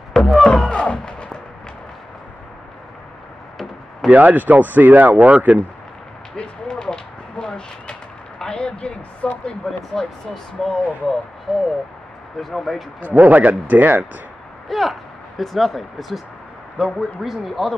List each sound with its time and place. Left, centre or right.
0.2 s speech: centre
0.5 s speech: left
4.1 s speech: right
6.7 s a sound: centre
9.2 s speech: left
9.7 s speech: centre
13.0 s speech: right
14.7 s speech: centre